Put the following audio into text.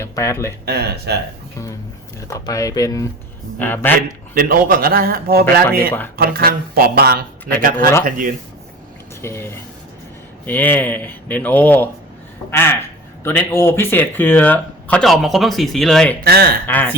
องแป๊ดเลย ใช่ เดี๋ยวต่อไปเป็นBlack เดนโอก่อนก็ได้ฮะเพราะว่า Black นี่ ก่อนดีกว่า ค่อนข้างเปราะบางในการ เดนโอเนอะ แผ่นยืน โอเค นี่เดนโอ ตัวเดนโอพิเศษคือเขาจะออกมาครบทั้งสี่สีเลย อ่า